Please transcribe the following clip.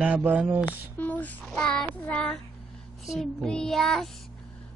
Labanos. Mustasa, sibuyas.